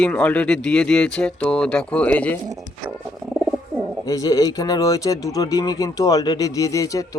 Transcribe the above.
ডিম অলরেডি দিয়ে দিয়েছে। তো দেখো এই যে এইখানে রয়েছে দুটো ডিমই কিন্তু অলরেডি দিয়ে দিয়েছে। তো।